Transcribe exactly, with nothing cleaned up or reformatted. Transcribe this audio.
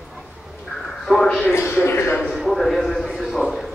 сорок шесть и пять десятых секунды, резкость пятисотых.